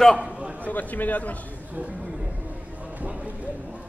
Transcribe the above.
そこは決めでやってました。